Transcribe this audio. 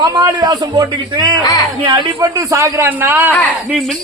கோமாளி வேஷம் போட்டுக்கிட்டு நீ அடிபட்டு சாகுறான்னா நீ.